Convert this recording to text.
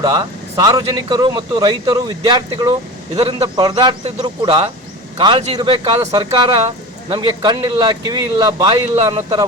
ಸಾರ್ವಜನಿಕರು ಮತ್ತು ರೈತರು, ವಿದ್ಯಾರ್ಥಿಗಳು ಇದರಿಂದ ಪರದಾಡ್ತಿದ್ರು ಕೂಡ ಕಾಳಜಿ ಇರಬೇಕಾದ ಸರ್ಕಾರ ನಮಗೆ ಕಣ್ಣಿಲ್ಲ, ಕಿವಿ ಇಲ್ಲ, ಬಾಯಿ ಇಲ್ಲ ಅನ್ನೋ ಥರ.